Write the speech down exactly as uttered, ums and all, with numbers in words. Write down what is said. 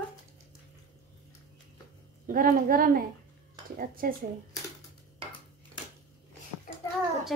गरम है, गरम है अच्छे से। तो।